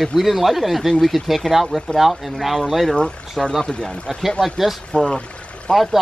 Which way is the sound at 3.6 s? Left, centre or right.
Centre.